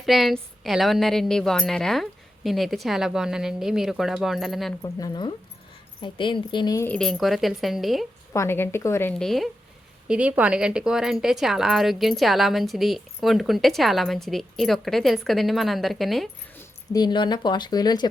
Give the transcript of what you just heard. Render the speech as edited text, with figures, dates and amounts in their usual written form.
Friends, ఎలా ఉన్నారండి? బాగున్నారా? నేనైతే చాలా బాగున్నానండి. మీరు కూడా బాగుండాలని అనుకుంటున్నాను. అయితే ఎందుకని ఇదేం కూర తెలుసండి? పొనగంటి కూర అండి. ఇది పొనగంటి కూర అంటే చాలా ఆరోగ్యం, చాలా మంచిది, వండుకుంటే చాలా మంచిది. ఇది ఒక్కటే తెలుసు కదండి మనందరికీ. దీనిలో ఉన్న పోషక విలువలు.